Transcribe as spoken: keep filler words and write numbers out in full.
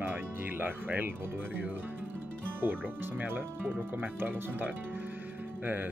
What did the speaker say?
Jag gillar själv och då är det ju hårdrock som gäller. Hårdrock och metal och sånt där. Eh,